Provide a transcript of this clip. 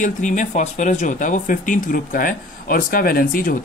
में फॉस्फोरस जो होता है वो 15th group का है और उसका वैलेंसी जो होता